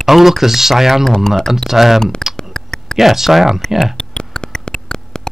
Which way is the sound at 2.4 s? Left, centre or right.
Centre.